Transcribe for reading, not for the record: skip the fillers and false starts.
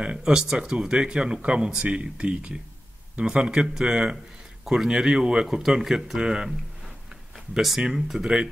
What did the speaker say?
Është caktu vdekja, nuk ka mundësi t'i iki. Domethënë këtë kur njeriu e kupton këtë besim të drejtë.